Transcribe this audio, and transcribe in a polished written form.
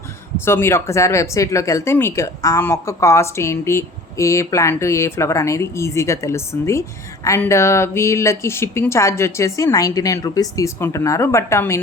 So మీరు ఒక్కసారి వెబ్సైట్లోకి వెళ్తే మీకు ఆ మొక్క కాస్ట్ ఏంటి, ఏ ప్లాంట్ ఏ ఫ్లవర్ అనేది ఈజీగా తెలుస్తుంది. అండ్ వీళ్ళకి షిప్పింగ్ ఛార్జ్ వచ్చేసి 99 రూపీస్ తీసుకుంటున్నారు. బట్ ఆ